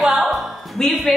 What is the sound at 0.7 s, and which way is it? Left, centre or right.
Speech, centre.